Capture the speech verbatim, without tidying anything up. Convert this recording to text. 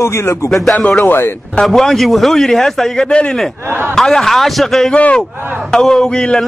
Awowgii la gub nadaama odhan waayeen. Abwaankii wuxuu yidhi heesta iga dheeline cagax caashaqaygow awowgii la.